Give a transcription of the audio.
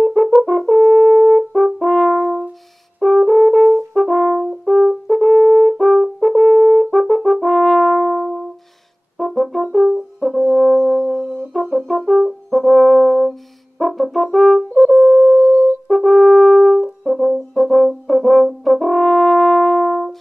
(no speech)